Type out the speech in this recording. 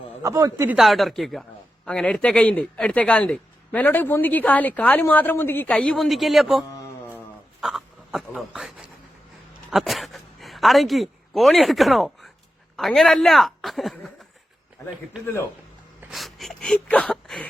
അപ്പൊ ഒത്തിരി താഴോട്ട് ഇറക്കി വെക്കുക. അങ്ങനെ എടുത്തേ കൈയുണ്ട്, എടുത്തേ കാലുണ്ട്, മേലോട്ടേക്ക് പൊന്തിക്ക്. കാല് കാല് മാത്രം പൊന്തിക്ക്, കൈ പൊന്തിക്കല്ലേ. അപ്പൊ അടയ്ക്ക് കോണി എടുക്കണോ? അങ്ങനല്ല. അല്ല, കിട്ടില്ലല്ലോ.